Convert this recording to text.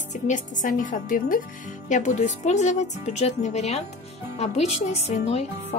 Вместо самих отбивных я буду использовать бюджетный вариант обычный свиной фарш.